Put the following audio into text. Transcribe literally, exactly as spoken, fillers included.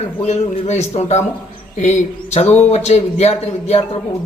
పూజలు నిర్వహిస్తుంటాము. ఈ చదువు వచ్చే విద్యార్థిని విద్యార్థులకు.